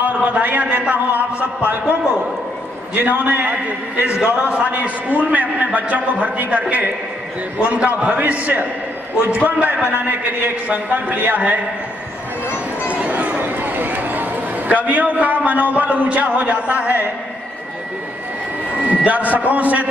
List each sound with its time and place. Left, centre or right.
0.0 s a man's voice: right
3.0 s a man's voice: right
12.9 s a sound: right
18.8 s a man's voice: right